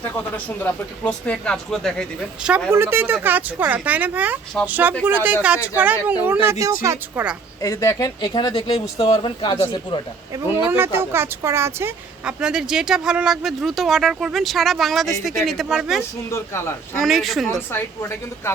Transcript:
কতটা সুন্দর, আপনি একটু ক্লোজ থেকে কাজগুলো দেখাই দিবেন। সবগুলোতেই তো কাজ করা, তাই না ভাইয়া? সবগুলোতেই কাজ করা এবং ওড়নাতেও কাজ করা। এই যে দেখেন, এখানে দেখলেই বুঝতে পারবেন কাজ আছে পুরোটা, এবং ওড়নাতেও কাজ করা আছে। আপনাদের যেটা ভালো লাগবে দ্রুত অর্ডার করবেন, সারা বাংলাদেশ থেকে নিতে পারবেন। সুন্দর কালার, অনেক সুন্দর। সাইড পুরোটা কিন্তু।